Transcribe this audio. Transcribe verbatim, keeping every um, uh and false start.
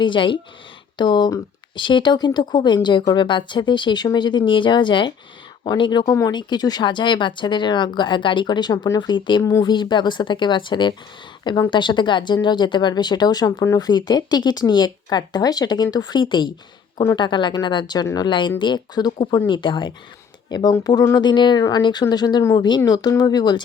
যাই, তো সেটাও কিন্তু খুব এনজয় করবে বাচ্চাদের। সেই সময় যদি নিয়ে যাওয়া যায়, অনেক রকম অনেক কিছু সাজায় বাচ্চাদের, গাড়ি করে সম্পূর্ণ ফ্রিতে, মুভির ব্যবস্থা থাকে বাচ্চাদের, এবং তার সাথে গার্জেনরাও যেতে পারবে, সেটাও সম্পূর্ণ ফ্রিতে। টিকিট নিয়ে কাটতে হয়, সেটা কিন্তু ফ্রিতেই, কোনো টাকা লাগে না তার জন্য, লাইন দিয়ে শুধু কুপন নিতে হয়। এবং পুরোনো দিনের অনেক সুন্দর সুন্দর মুভি, নতুন মুভি বলছি।